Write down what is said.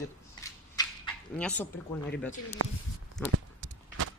Не особо прикольно, ребят. Ну.